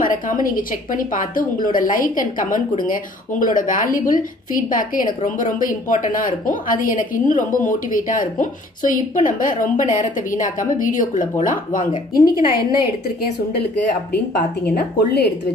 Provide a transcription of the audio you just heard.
மறக்காம நீங்க செக் பண்ணி பார்த்து உங்களோட like and comment கொடுங்க. உங்களோட வேல்யூபிள் ஃபீட்பேக்கு எனக்கு ரொம்ப ரொம்ப இம்பார்ட்டண்டா இருக்கும். அது எனக்கு இன்னும் ரொம்ப மோட்டிவேட்டா இருக்கும். ஸோ இப்போ நம்ம ரொம்ப நேரத்தை வீணாக்காம வீடியோக்குள்ள போலாம் வாங்க. இன்னைக்கு நான் என்ன எடுத்திருக்கேன் சுண்டலுக்கு அப்படின்னு பாத்தீங்கன்னா கொள்ளு எடுத்து